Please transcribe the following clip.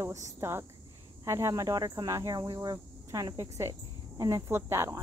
It was stuck. I had to have my daughter come out here and we were trying to fix it and then flip that on.